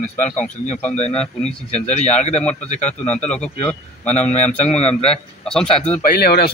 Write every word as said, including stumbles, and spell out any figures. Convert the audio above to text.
Municipal काउंसिलगी मफमदा अइना पुक्निंग चिंसनजरी यारगदि अमोटपसे खरा तुना अम्ता लौथोकपियो। मनम मयाम चंगबा ngamdre। Asom साइडतसु ꯄꯩ ꯂꯩꯍꯧꯔꯦ।